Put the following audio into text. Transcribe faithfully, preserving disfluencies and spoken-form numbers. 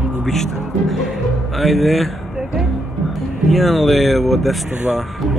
Ubit ću te. Ajde. Čekaj. Jedan levo, desno dva.